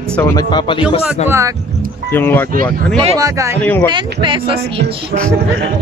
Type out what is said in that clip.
So, nagpapalipas Yung wagwag. Yung wagwag. Ano yung Wagwagan. Ano yung wagwag? 10 pesos each.